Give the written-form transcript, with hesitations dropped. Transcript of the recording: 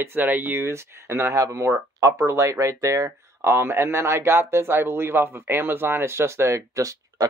That I use, and then I have a more upper light right there. And then I got this, I believe, off of Amazon. It's just a